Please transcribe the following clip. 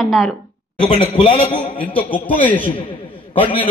అన్నారు. కులాలకు ఎంతో గొప్పగా చేసిండు. కాబట్టి నేను.